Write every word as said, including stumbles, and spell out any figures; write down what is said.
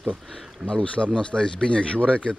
Malou slavnost a i Zbyněk Žurek je.